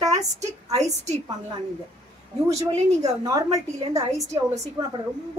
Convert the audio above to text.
Fantastic ice tea பண்ணலாம். நீங்கள் usually நீங்கள் நார்மல் டீலேருந்து ஐஸ் டீ அவ்வளோ சீக்கிரம் பண்ண ரொம்ப.